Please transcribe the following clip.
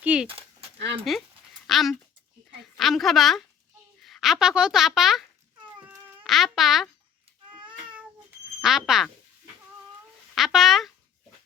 কি? আম। হ্যাঁ? আম, আম খাবা? আপা কও তো, আপা, আপা, আপা, আপা।